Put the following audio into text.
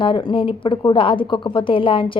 నేను ఇప్పుడు కూడా ఆదుకోకపోతే ఎలా అని.